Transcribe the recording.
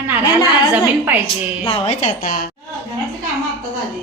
नारळाला जमीन पाहिजे. लावायचं आता. घरातली कामं आता झाली.